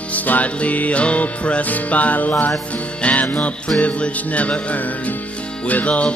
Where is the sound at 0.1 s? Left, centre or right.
Left.